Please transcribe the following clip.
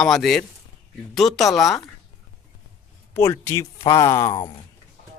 আমাদের দোতলা poultry farm.